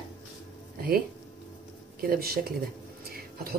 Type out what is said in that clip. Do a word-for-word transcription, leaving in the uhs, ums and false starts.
اهي كده بالشكل ده. هتحط.